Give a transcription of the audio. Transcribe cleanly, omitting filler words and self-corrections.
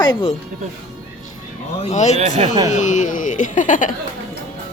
파이브. 옳지.